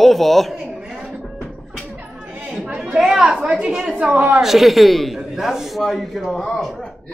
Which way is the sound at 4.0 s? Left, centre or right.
Right.